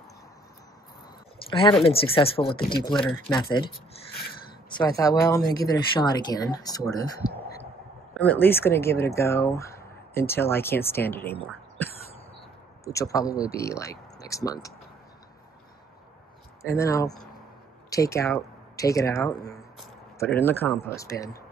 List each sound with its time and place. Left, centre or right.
1.5 s speech: centre
2.9 s speech: centre
3.3 s speech: centre
4.6 s speech: centre
12.8 s speech: centre
13.2 s speech: left
13.5 s speech: centre
16.6 s speech: centre